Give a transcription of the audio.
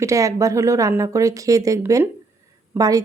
এটা একবার হলেও রান্না করে খেয়ে দেখবেন। বাড়ি।